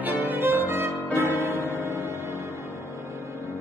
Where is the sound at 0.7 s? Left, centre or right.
Right.